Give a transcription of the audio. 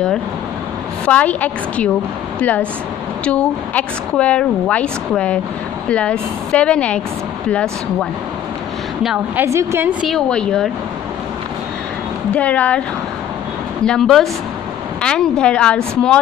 5x cube plus 2x square y square plus 7x plus 1. Now as you can see over here, there are numbers and there are small